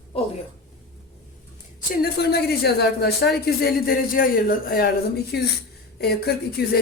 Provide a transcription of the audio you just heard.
oluyor. Şimdi fırına gideceğiz arkadaşlar. 250 dereceye ayarladım. 240-250.